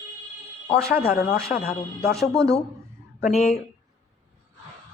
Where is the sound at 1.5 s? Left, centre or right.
Left.